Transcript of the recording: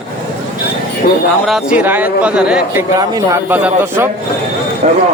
আমরা আছি রায়েদ বাজারে, একটি গ্রামীণ হাট বাজার দর্শক।